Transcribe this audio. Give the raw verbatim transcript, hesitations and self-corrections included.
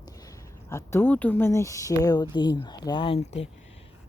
А тут у мене ще один, гляньте.